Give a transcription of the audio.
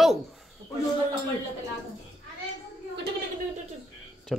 हो.